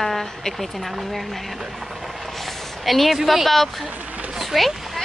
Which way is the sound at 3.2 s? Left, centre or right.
Centre.